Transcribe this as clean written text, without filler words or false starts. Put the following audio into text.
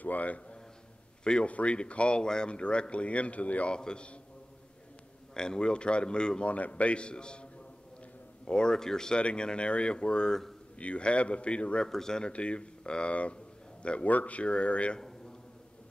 Why, feel free to call them directly into the office, and we'll try to move them on that basis. Or if you're sitting in an area where you have a feeder representative that works your area,